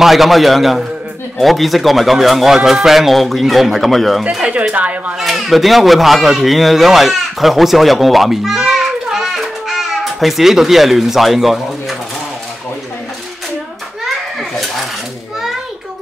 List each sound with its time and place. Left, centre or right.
0.0 s speech: centre
4.4 s speech: right
5.2 s speech: centre
9.2 s a sound: centre